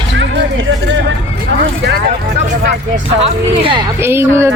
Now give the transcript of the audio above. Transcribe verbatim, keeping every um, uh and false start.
এইগুলো।